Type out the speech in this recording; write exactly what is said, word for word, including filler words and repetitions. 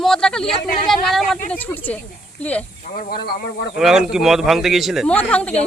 মদটাকে নিয়ে তুলে নিয়ে নানার মারপিটে ছুটছে নিয়ে। তোমরা এখন কি মদ ভাঙতে গিয়েছিলে? মদ ভাঙতে।